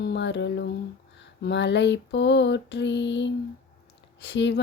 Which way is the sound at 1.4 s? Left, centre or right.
Left.